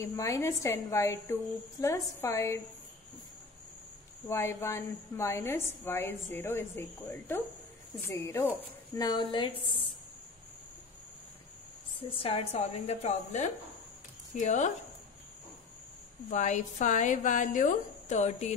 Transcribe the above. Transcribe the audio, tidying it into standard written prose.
Minus 10y2 plus 5y1 minus y0 is equal to 0. Now let's start solving the problem. Here y5 value 30.